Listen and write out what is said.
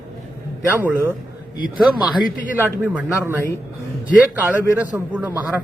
त्यामुळं इथं महायुतीची लाट मी म्हणणार नाही. जे काळबेरं संपूर्ण महाराष्ट्र.